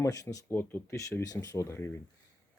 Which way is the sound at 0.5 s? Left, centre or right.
Left.